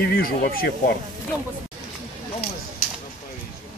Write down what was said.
Не вижу вообще парк.